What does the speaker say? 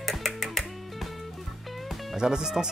Mas elas estão